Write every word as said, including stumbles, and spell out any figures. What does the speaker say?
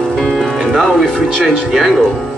And now if we change the angle,